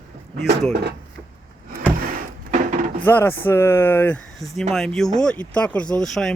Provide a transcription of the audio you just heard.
Їздові. Зараз знімаємо його і також залишаємо.